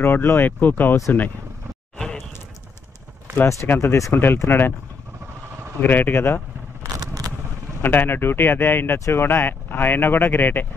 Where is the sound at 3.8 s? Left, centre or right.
Left.